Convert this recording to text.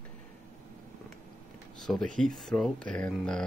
So the heat throat and